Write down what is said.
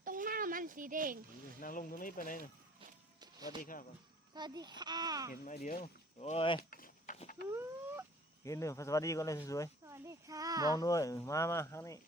ตรงหน้ามันสีแดง นั่งลงตรงนี้ไปไหนน่ะสวัสดีครับ สวัสดีค่ะ เห็นไหมเดี๋ยว โอ้ย เห็นเลยสวัสดีก่อนเลยสวย สวัสดีค่ะ ๆมองด้วย มามาข้างนี้